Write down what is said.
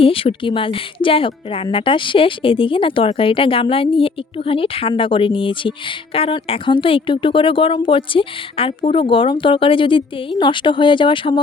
শুটকি মাছ। যাই হোক, রান্নাটা শেষ। এদিকে না তরকারিটা গামলায় নিয়ে একটুখানি ঠান্ডা করে নিয়েছি, কারণ এখন তো একটু একটু করে গরম পড়ছে, আর পুরো গরম তরকারি যদি দেই নষ্ট হয়ে যাওয়ার সম্ভাবনা।